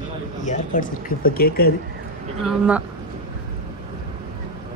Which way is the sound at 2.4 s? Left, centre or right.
Centre.